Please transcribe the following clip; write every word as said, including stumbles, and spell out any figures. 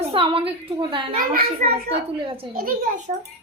আমাকে একটু দেয় না, আমার সে তেঁতুলের আছে। এদিকে আসো।